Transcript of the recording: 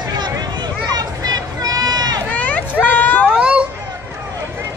Central!